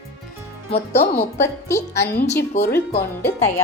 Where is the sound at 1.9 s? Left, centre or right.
Left.